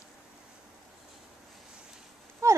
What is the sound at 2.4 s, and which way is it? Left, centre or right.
Clip-clop, right.